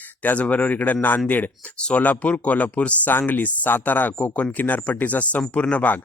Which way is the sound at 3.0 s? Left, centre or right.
Left.